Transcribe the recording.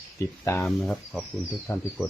ติดตามนะครับ ขอบคุณทุกท่านที่กด